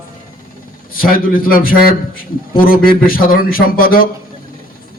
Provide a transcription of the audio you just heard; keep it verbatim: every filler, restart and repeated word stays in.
সাইদুল ইসলাম সাহেব, পৌর বিএনপির সাধারণ সম্পাদক।